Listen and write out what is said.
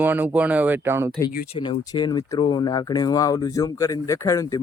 પણ હવે ટાણું થઈ ગયું છે ને એવું છે ને મિત્રો. ને આગળ હું આ ઓલું ઝૂમ કરીને દેખાડ્યું ને.